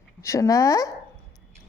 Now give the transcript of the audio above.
সোনা।